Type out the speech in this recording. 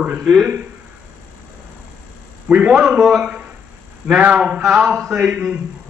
Purposes, we want to look now how Satan